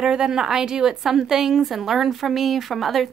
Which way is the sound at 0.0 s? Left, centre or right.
Centre.